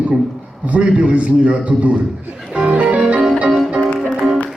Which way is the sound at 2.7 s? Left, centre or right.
Right.